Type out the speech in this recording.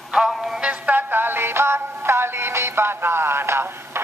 Come, Mr. Tallyman, tally me banana.